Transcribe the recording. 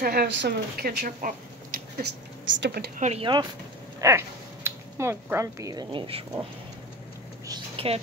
I have some of the ketchup off this stupid hoodie off. More grumpy than usual. Just ketchup.